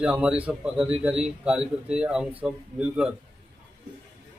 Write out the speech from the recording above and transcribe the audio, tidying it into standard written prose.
हमारे सब पदाधिकारी, कार्यकर्ते, हम सब मिलकर।